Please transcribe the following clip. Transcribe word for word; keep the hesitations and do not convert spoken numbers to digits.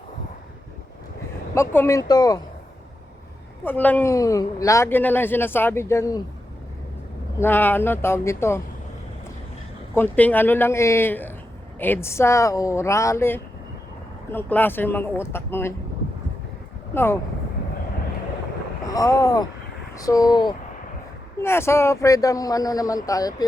Magkomento. Wag lang lagi na lang sinasabi diyan na ano tawag dito. Konting ano lang eh EDSA o rally. Anong klase ng mga utak mga yan? No. Oo. So nasa freedom ano naman tayo.